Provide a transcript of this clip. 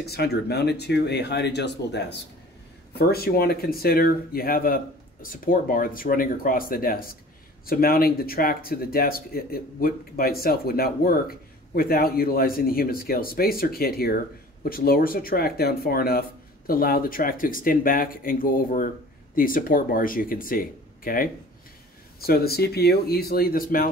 600 mounted to a height adjustable desk. First, you want to consider you have a support bar that's running across the desk. So mounting the track to the desk, it would by itself would not work without utilizing the Humanscale spacer kit here, which lowers the track down far enough to allow the track to extend back and go over the support bars you can see, okay? So the CPU, easily this